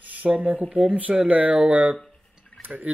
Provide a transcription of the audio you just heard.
Så man kunne bruge dem til at lave.